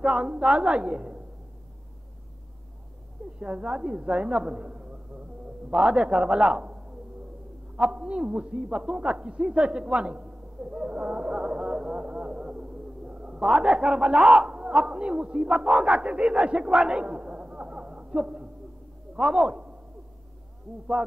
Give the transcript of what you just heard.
का अंदाजा ये है कि शहजादी ज़ैनब ने बाद करबला अपनी मुसीबतों का किसी से शिकवा नहीं किया। बाद करबला अपनी मुसीबतों का किसी से शिकवा नहीं किया, चुप थी, खामोश। कूफा।